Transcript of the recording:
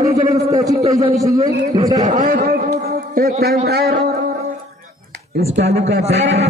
जबरदस्त कैचिंग कही जानी चाहिए। एक पॉइंट और इस पाली का।